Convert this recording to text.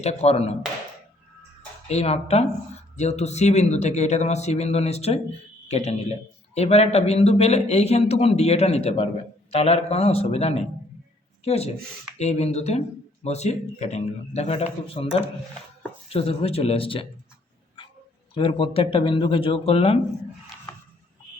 এটা কর্ণ। এই মাপটা যেহেতু সি বিন্দু থেকে, এটা তোমার সি বিন্দু নিশ্চয়ই কেটে নিলে। এবার একটা বিন্দু পেলে এইখান তখন ডিএটা নিতে পারবে, তাহলে আর কোনো অসুবিধা নেই। ঠিক আছে, এই বিন্দুতে বসিয়ে কেটে নিল। দেখো এটা খুব সুন্দর চতুর্ভুজ চলে এসছে। এবার প্রত্যেকটা বিন্দুকে যোগ করলাম।